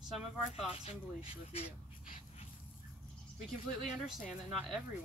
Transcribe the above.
Some of our thoughts and beliefs with you. We completely understand that not everyone